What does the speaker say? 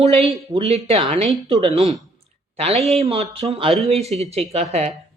மூளை உள்ளிட்ட அனைத்துடனும் தலையை மாற்றும் அறுவை சிகிச்சைக்காக.